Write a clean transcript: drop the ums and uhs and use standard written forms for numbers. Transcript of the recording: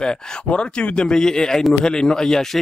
Wararkii u dambeeyey ee aynu helayno ayaa.